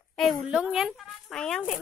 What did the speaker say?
Eh, ulung nyén. Mayang, Dik.